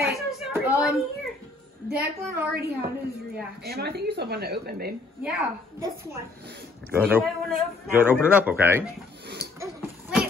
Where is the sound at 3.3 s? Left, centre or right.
Right.